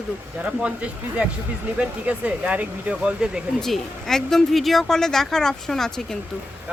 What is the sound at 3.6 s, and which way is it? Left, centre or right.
Speech, centre.